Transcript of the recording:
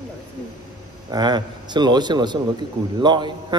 À, xin lỗi, xin lỗi, xin lỗi, cái cùi loi ha.